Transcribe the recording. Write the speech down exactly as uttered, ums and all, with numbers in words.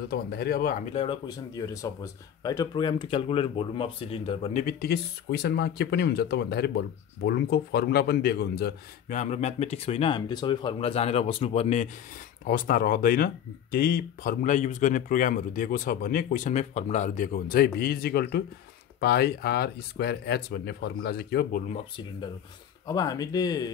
त भन्दाखेरि अब हामीलाई एउटा क्वेसन दियो अरे, suppose write a program to calculate volume of cylinder भन्ने बित्तिकै क्वेसनमा के पनि हुन्छ त भन्दाखेरि भोल भोल्युमको फर्मुला पनि दिएको हुन्छ। यो हाम्रो म्याथमेटिक्स होइन, हामीले सबै फर्मुला जानेर बस्नुपर्ने अवस्था रहँदैन। केही फर्मुला युज गर्ने प्रोग्रामहरू दिएको छ भने क्वेसनमै फर्मुलाहरू दिएको हुन्छ है। V is equal to pi r square h भन्ने फर्मुला चाहिँ के हो, volume of cylinder हो। अब हामीले।